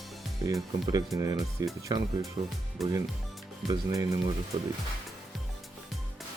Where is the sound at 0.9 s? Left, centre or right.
Centre.